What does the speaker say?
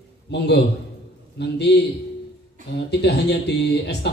Monggo, nanti tidak hanya di.